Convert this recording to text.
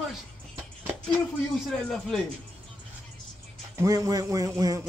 Punch. Beautiful use of that left leg. When